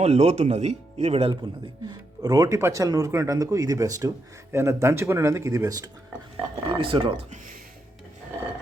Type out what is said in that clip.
లోతున్నది, ఇది వెడల్పు ఉన్నది. రోటి పచ్చళ్ళు నూరుకునేటందుకు ఇది బెస్ట్, ఏదైనా దంచుకునేటందుకు ఇది బెస్ట్. ఇది విసురు.